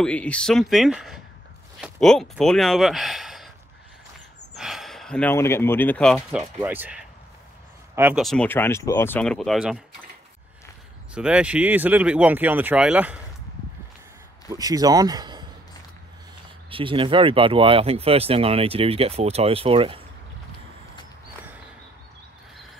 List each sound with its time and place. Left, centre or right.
0.0 s speech: centre
4.6 s speech: centre
11.1 s speech: centre
14.5 s speech: centre
16.7 s speech: right